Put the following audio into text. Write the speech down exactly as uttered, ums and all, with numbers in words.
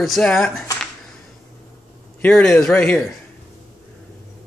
It's at. Here it is right here.